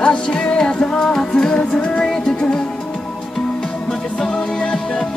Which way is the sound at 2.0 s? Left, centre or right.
Centre.